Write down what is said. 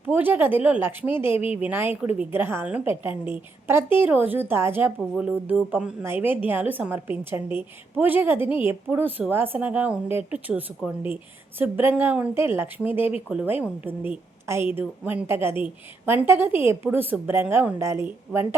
పూజ గదిలో లక్ష్మీదేవి, వినాయకుడి విగ్రహాలను పెట్టండి. ప్రతిరోజు తాజా పువ్వులు, ధూపం, నైవేద్యాలు సమర్పించండి. పూజ గదిని ఎప్పుడూ సువాసనగా ఉండేట్టు చూసుకోండి. శుభ్రంగా ఉంటే లక్ష్మీదేవి కొలువై ఉంటుంది. 5. వంటగది. వంటగది ఎప్పుడూ శుభ్రంగా ఉండాలి. వంట